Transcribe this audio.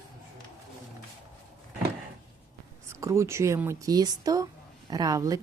Скручуємо тісто равлик.